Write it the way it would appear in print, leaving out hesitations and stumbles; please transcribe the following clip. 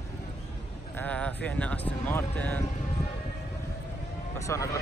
في عندنا أستون مارتن، بس هون أغلب.